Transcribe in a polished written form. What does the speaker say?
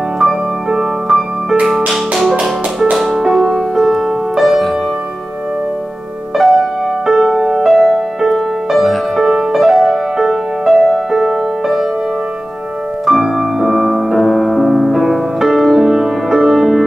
นะฮะ